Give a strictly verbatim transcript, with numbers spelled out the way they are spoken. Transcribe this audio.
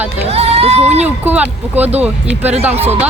Жгунів в коверт покладу і передам солдату.